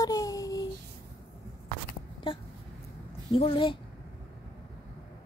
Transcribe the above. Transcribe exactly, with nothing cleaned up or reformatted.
잘해. 자, 이걸로 해.